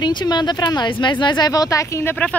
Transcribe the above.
Print e manda pra nós. Mas nós vai voltar aqui ainda pra fazer.